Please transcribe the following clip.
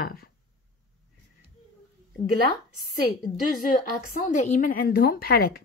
Glacé, deux e accent دائما عندهم بحال هكا.